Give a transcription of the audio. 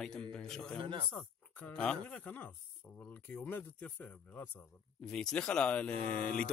הייתם בשעות היום? כנף. כנראה כנף, אבל כי היא עומדת יפה ורצה. והיא הצליחה.